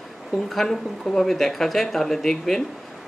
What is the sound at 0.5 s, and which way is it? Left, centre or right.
Speech, centre.